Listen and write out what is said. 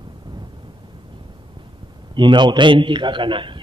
Un'autentica canaglia.